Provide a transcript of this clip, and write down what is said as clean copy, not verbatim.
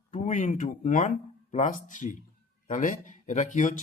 2 into 1 plus 3। তাহলে এটা কি হচ্ছে?